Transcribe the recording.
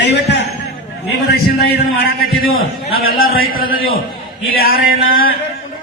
ದಯವಿಟ್ಟ ನಿಮ್ಮ ದಶಿಂದ ಇದನ್ನ ಮಾಡಾಕತ್ತಿದ್ವು. ನಾವೆಲ್ಲ ರೈತರದೀವು. ಇಲ್ಲಿ ಯಾರೇನ.